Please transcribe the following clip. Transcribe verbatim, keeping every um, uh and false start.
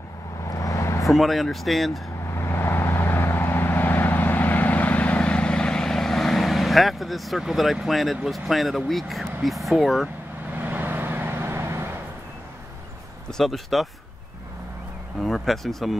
From what I understand, half of this circle that I planted was planted a week before this other stuff. And we're passing some.